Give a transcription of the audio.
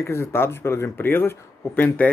Requisitados pelas empresas, o pentest.